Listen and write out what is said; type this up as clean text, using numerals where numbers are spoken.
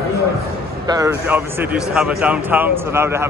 Better, obviously they used to have it downtown, so now they have